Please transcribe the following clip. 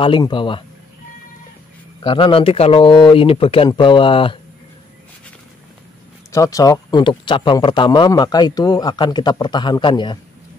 Paling bawah. Karena nanti kalau ini bagian bawah cocok untuk cabang pertama, maka itu akan kita pertahankan ya.